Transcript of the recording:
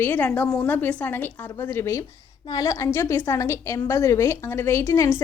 രണ്ടോ മൂന്നോ പീസാണെങ്കിൽ 60 രൂപയും നാലോ അഞ്ചോ പീസാണെങ്കിൽ 80 രൂപയും. അങ്ങനെ വെയിറ്റിനനുസരിച്ച്.